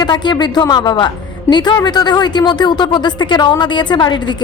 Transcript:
তাকিয়ে বৃদ্ধ মা বাবা। নিথর মৃতদেহ ইতিমধ্যে উত্তরপ্রদেশ থেকে রওনা দিয়েছে বাড়ির দিকে।